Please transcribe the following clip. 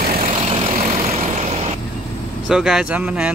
So guys, I'm gonna end